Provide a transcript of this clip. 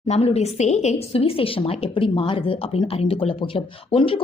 நம்மளுடைய செய்கை சுவிசேஷமாய் எப்படி மாறுது அப்படின்னு அறிந்து கொள்ள போகிறோம். 1.